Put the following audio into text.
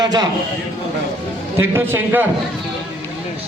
Raja, Tettu Shankar.